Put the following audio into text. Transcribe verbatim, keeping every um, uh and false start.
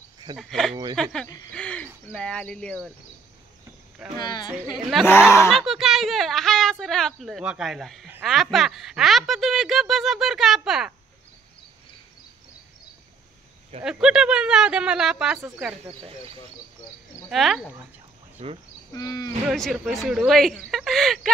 होय. नाही आली लेवल. नको नको, काय ग, हाय असं राह आपलं. वाकायला. आपा आपा तुम्ही गप बसा बर का आपा. कुठं पण जाऊ दे मला, आपा असंच करतात. हा? हम्म? दोनशे रुपये सोडू वय.